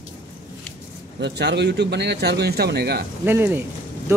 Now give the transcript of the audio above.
मतलब चार को यूट्यूब बनेगा, चार को इंस्टा बनेगा? नहीं नहीं नहीं, दो।